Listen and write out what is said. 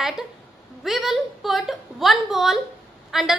We will put one ball under.